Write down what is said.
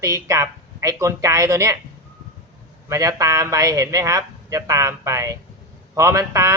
ตีกลับไอ้กลไกตัวเนี้ย มันจะตามไปเห็นไหมครับ จะตามไป พอมันตาม